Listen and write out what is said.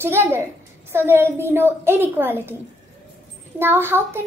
Together, so there will be no inequality. Now, how can